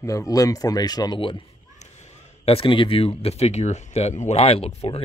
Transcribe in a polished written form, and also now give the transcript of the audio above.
limb formation on the wood. That's going to give you the figure that what I look for.